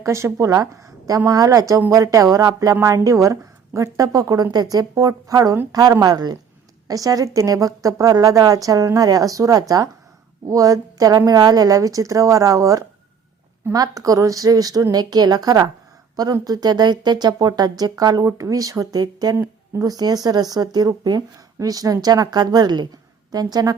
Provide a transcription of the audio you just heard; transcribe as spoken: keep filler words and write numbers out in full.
हिरण्यकशिपूला त्या महालाच्या उंबरठ्यावर आपल्या मांडीवर घट्ट पकडून त्याचे पोट फाडून ठार मारले. अशा रीतीने भक्त प्रल्हादाला छळणाऱ्या असुराचा वध त्याला मिळालेल्या विचित्र वरावर मात करून श्रीविष्णूने केला खरा, परंतु त्या दैत्याच्या पोटात जे कालकूट विष होते ते नृसिंह सरस्वती रूपी विष्णूंच्या नाकात भरले. त्यांच्या.